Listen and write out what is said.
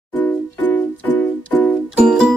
(no speech)